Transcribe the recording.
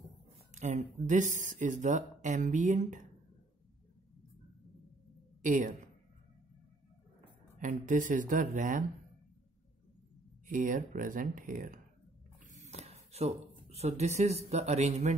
And this is the ambient air, and this is the ram air present here. So this is the arrangement.